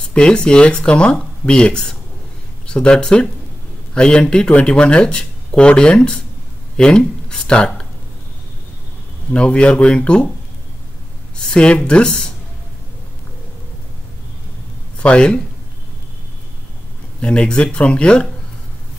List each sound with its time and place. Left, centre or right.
0.1 s speech: centre
9.3 s speech: centre
11.5 s speech: centre
15.0 s speech: centre
17.2 s speech: centre